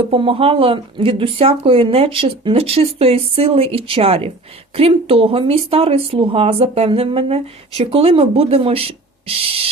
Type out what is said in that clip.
Допомагало від усякої нечистої сили і чарів. Крім того, мій старий слуга запевнив мене, що коли ми будемо